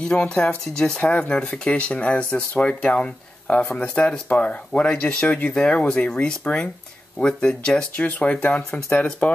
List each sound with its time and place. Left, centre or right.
0.1 s speech: centre